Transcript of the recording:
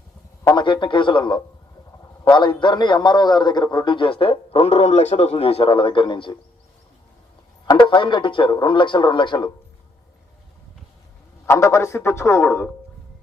మొన్న కట్టిన కేసులలో వాళ్ళ ఇద్దరిని ఎంఆర్ఓ గారి దగ్గర ప్రొడ్యూస్ చేస్తే 2-2 లక్షలు వసూలు చేశారు వాళ్ళ దగ్గర నుంచి. అంటే ఫైన్ కట్టించారు 2 లక్షలు 2 లక్షలు. అంత పరిస్థితి తెచ్చుకోకూడదు.